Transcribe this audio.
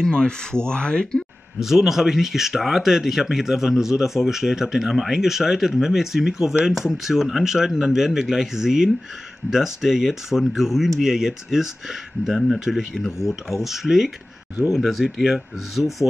Mal vorhalten. So, noch habe ich nicht gestartet. Ich habe mich jetzt einfach nur so davor gestellt, habe den einmal eingeschaltet. Und wenn wir jetzt die Mikrowellenfunktion anschalten, dann werden wir gleich sehen, dass der jetzt von grün, wie er jetzt ist, dann natürlich in rot ausschlägt. So, und da seht ihr sofort.